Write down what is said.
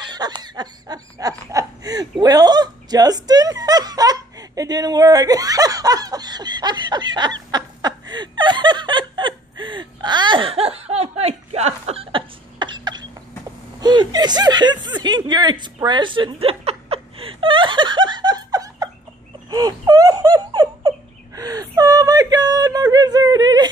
Will? Justin? It didn't work. Oh my gosh. You should have seen your expression. Oh my God, my ribs hurting.